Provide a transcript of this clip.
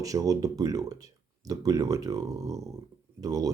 Чого допилювати. Допилювати довелося.